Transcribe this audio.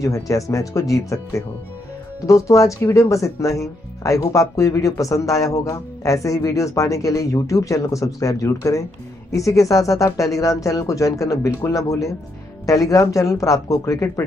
जो है chess match को जीत सकते हो। तो दोस्तों आज की वीडियो में बस इतना ही। I hope आपको ये वीडियो पसंद आया होगा। ऐसे ही वीडियोस पाने के लिए यूट्यूब चैनल को सब्सक्राइब जरूर करें। इसी के साथ साथ आप टेलीग्राम चैनल को ज्वाइन करना बिल्कुल ना भूलें। टेलीग्राम चैनल पर आपको क्रिकेट।